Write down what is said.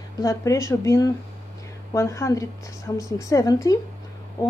Blood pressure been 100 something 70.